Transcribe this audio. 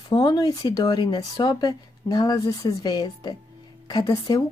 Fonu Isidorine sobe nalaze se zvezde. Kada se